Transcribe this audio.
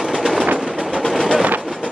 (no speech)